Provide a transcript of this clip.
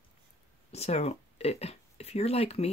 So if you're like me